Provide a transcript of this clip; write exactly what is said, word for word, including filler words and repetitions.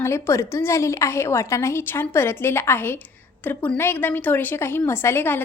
चांगले परतून झालेले आहे, वाटाणाही छान परतलेला आहे. तर पुन्हा एकदा मी थोडेसे काही मसाले घालत.